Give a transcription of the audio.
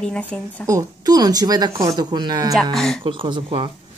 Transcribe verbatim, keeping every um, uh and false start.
Senza. Oh, tu non ci vai d'accordo con eh, Già. Col coso qua.